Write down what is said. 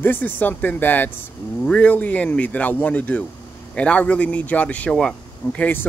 This is something that's really in me that I want to do, and I really need y'all to show up. Okay, so.